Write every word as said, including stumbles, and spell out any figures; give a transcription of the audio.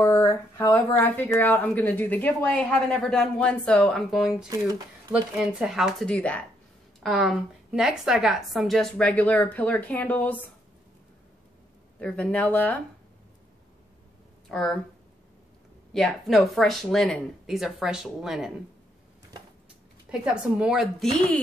However I figure out I'm gonna do the giveaway. I haven't ever done one, so I'm going to look into how to do that. Um, next, I got some just regular pillar candles. They're vanilla, or yeah, no, fresh linen. These are fresh linen. Picked up some more of these.